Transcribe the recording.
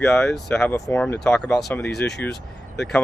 Guys to have a forum to talk about some of these issues that come